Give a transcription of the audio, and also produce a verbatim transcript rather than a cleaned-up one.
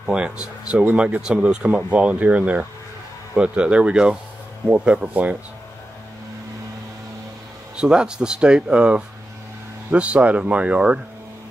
Plants. So we might get some of those come up and volunteer in there. But uh, there we go, more pepper plants. So that's the state of this side of my yard.